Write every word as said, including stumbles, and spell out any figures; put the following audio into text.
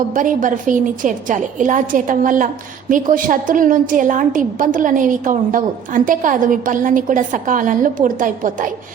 కొబ్బరి బర్ఫీని చేర్చాలి. ఇలా చేయటం వల్ల మీకు శత్రువుల నుంచి ఎలాంటి ఇబ్బందులు అనేవి ఇక ఉండవు. అంతేకాదు, మీ పనులన్నీ కూడా సకాలంలో పూర్తయిపోతాయి.